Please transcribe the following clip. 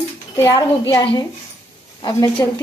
तैयार हो गया है। अब मैं चलती।